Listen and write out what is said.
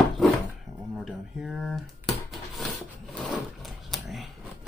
So one more down here. Sorry.